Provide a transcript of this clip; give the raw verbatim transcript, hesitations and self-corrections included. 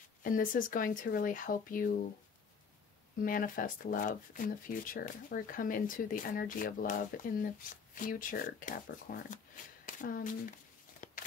And this is going to really help you manifest love in the future, or come into the energy of love in the future, Capricorn. Um,